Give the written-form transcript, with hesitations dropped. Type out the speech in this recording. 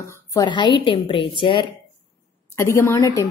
For high temperature, அதிகமான.